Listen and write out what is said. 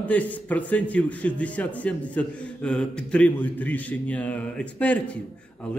Десь процентів 60-70 підтримують рішення експертів, але